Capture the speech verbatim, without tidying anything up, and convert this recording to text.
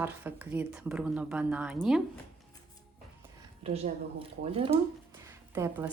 Шарфик від Bruno Banani рожевого кольору, тепла.